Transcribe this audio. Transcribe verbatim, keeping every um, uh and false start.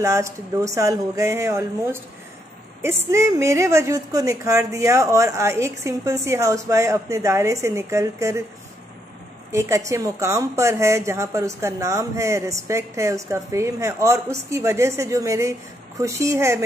Last दो साल हो गए हैं ऑलमोस्ट। इसने मेरे वजूद को निखार दिया और एक सिंपल सी हाउसवाइफ अपने दायरे से निकल कर एक अच्छे मुकाम पर है, जहाँ पर उसका नाम है, रिस्पेक्ट है, उसका फेम है और उसकी वजह से जो मेरी खुशी है।